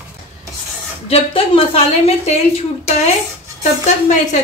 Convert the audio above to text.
जब तक मसाले में तेल छूटता है तब तक मैं इसे।